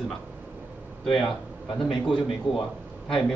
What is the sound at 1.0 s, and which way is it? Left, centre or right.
A man's voice, centre.